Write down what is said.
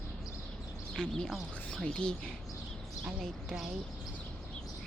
อ่านไม่ออกขออีกที อะไรไตร